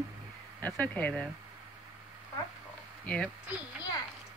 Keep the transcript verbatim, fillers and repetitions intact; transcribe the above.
That's okay, though. Purple. Yep. The end.